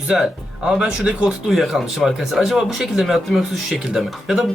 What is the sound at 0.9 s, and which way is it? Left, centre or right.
Speech, centre.